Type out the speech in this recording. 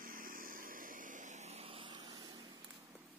(no speech)